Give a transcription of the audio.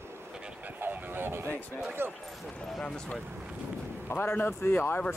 Thanks, man. Let's go. Down this way. I've had enough of the Irish.